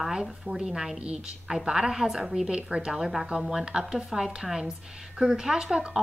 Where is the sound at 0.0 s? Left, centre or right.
Centre.